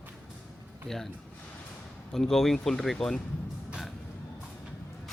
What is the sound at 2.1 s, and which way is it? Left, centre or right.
A man's voice, centre.